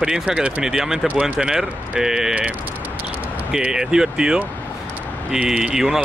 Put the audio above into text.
Experiencia que definitivamente pueden tener, que es divertido y uno